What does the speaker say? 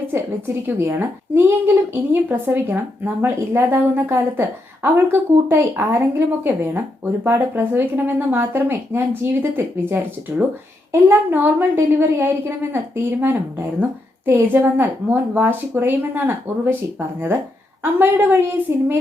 വെച്ചിരിക്കുകയാണ്. നീയെങ്കിലും ഇനിയും പ്രസവിക്കണം. നമ്മൾ ഇല്ലാതാകുന്ന കാലത്ത് അവൾക്ക് കൂട്ടായി ആരെങ്കിലുമൊക്കെ വേണം. ഒരുപാട് പ്രസവിക്കണമെന്ന് മാത്രമേ ഞാൻ ജീവിതത്തിൽ വിചാരിച്ചിട്ടുള്ളൂ. എല്ലാം നോർമൽ ഡെലിവറി ആയിരിക്കണമെന്ന് തീരുമാനമുണ്ടായിരുന്നു. തേജ വന്നാൽ മോൻ വാശി കുറയുമെന്നാണ് ഉർവശി പറഞ്ഞത്. അമ്മയുടെ വഴിയെ സിനിമയിൽ.